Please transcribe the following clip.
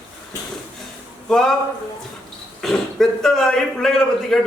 இப்போ பெத்ததாயி பிள்ளைகளை பற்றி கேட்டு.